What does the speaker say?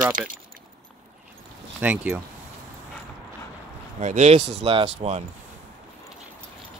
Drop it. Thank you. All right, this is last one.